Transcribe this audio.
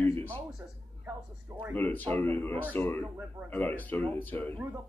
Moses tells the story. I got a story. I got a story to tell you.